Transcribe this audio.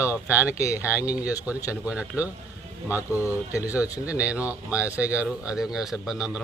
ఫ్యాన్కి hanging చేసుకొని చనిపోయినట్లు మాకు తెలిసి వచ్చింది. నేను, మా ఎస్ఐ గారు, అదేవిధంగా సిబ్బంది అందరం.